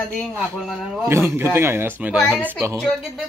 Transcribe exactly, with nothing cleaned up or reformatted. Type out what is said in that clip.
Ding ako lang ano. Good, good thing I asked my dad how to spell it. Picture gid.